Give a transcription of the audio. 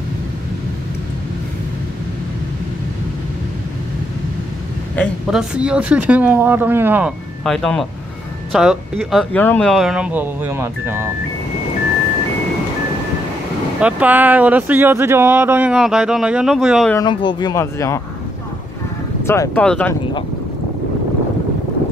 哎，我的412次前往花东银行台东了，在有人不要，有人婆不用马自强啊！拜拜，我的412次前往花东银行台东了，有人不要，有人婆不用马自强。在报的暂停号。